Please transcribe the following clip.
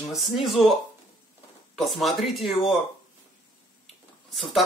Снизу посмотрите его со второй.